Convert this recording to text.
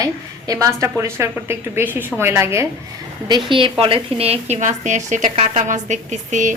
এই মাছটা পরিষ্কার করতে একটু বেশি সময় লাগে। দেখি এই পলিথিনে কি মাছ নিয়ে এসছে। এটা কাটা মাছ দেখতেছি।